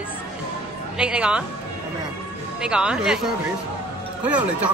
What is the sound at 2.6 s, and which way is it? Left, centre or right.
A woman's voice, centre.